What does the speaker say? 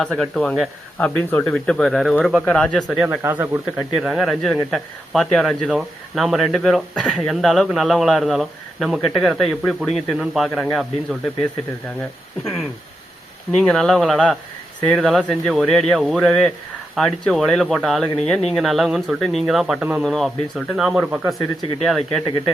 காசை கட்டுவாங்க அப்படின்னு சொல்லிட்டு விட்டு போயிடுறாரு. ஒரு பக்கம் ராஜேஸ்வரி அந்த காசை கொடுத்து கட்டிடுறாங்க. ரஞ்சிதம் கிட்ட, பாத்தியா ரஞ்சிதம், நாம ரெண்டு பேரும் எந்த அளவுக்கு நல்லவங்களா இருந்தாலும் நம்ம கிட்டக்கிறத எப்படி பிடுங்கி தின்னுன்னு பாக்குறாங்க அப்படின்னு சொல்லிட்டு பேசிட்டு இருக்காங்க. நீங்க நல்லவங்களாடா, செய்யறதெல்லாம் செஞ்சு ஒரே அடியா ஊரவே அடிச்சு உலையில போட்ட ஆளுங்க நீங்க நல்லவங்கன்னு சொல்லிட்டு நீங்க தான் பட்டம் தந்தணும் அப்படின்னு சொல்லிட்டு நாம ஒரு பக்கம் சிரிச்சுக்கிட்டே அதை கேட்டுக்கிட்டு.